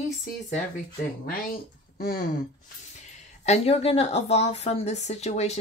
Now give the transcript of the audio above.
He sees everything, right? And you're going to evolve from this situation.